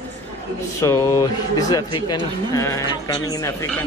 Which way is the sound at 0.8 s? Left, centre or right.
Centre.